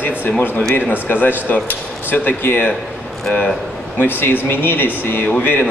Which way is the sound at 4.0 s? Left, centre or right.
Left.